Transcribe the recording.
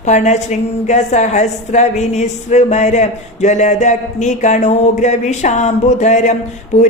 ഫണശൃംഗസഹസ്രവിനിസൃമരം ജ്വലദഗ്നികണോഗ്രവിഷാംബുധരം.